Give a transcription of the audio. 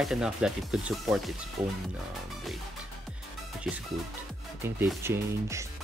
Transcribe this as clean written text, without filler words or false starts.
Light enough that it could support its own weight, which is good. I think they've changed.